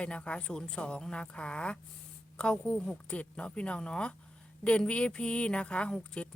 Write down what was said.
นะคะ 02 นะคะ เข้าคู่ 67 เนาะพี่น้องเนาะเด่น VIP นะคะ 67